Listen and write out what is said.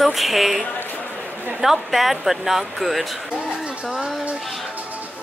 Okay. Not bad, but not good. Oh my gosh.